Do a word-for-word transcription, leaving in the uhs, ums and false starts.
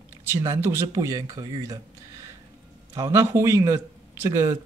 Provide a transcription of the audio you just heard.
其难度是不言可喻的。好，那呼应了这个。